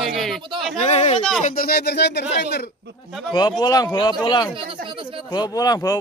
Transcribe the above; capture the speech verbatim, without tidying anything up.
Iki. Center, center, center, center. Bawa pulang, bawa pulang. Bawa pulang, bawa.